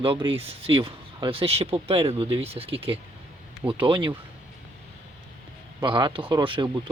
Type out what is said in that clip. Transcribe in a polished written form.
Добрий цвів. Але все ще попереду, дивіться, скільки бутонів. Багато хороших бутонів.